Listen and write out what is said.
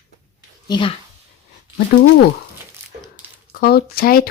นี่ค่ะ มาดู เขาใช้